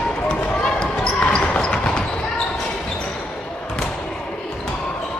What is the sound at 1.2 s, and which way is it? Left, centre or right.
Basketball bounce, centre.